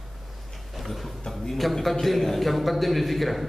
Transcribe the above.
تقديم كمقدم للفكرة.